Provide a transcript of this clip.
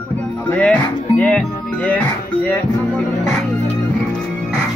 Yeah.